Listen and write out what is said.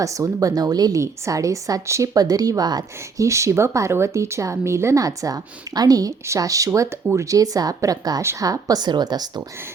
पासून बनवलेली 750 पदरी वात ही शिवपार्वतीच्या मिलनाचा आणि शाश्वत ऊर्जेचा प्रकाश हा पसरवत असतो.